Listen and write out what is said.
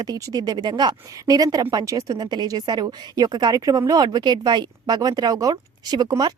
తీర్చిదిద్దే విధంగా నిరంతరం పనిచేస్తుందని తెలియజేశారు. ఈ యొక్క కార్యక్రమంలో advocate why Bhagavantharao Goud, Shivakumar,